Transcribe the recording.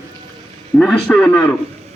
ముగిస్తూ ఉన్నారు.